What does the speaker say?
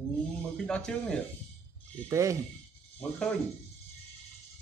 មើលឃើញដល់ជើងនេះ ទេ មើលឃើញ។